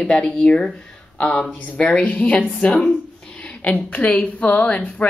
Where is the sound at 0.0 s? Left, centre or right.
Centre.